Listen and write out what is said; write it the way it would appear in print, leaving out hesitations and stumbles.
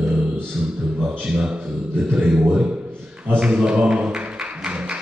Sunt vaccinat de 3 ori. Astăzi la Vamă.